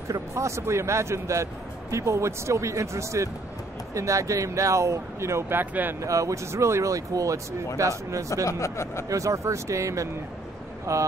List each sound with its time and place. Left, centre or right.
0.3 s speech: right
5.5 s speech: right
5.9 s speech: right
8.5 s speech: left
9.1 s speech: right